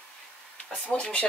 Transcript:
Посмотрим сейчас.